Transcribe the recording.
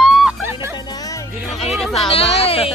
Sanay na sanay. Hindi naman kami kasama.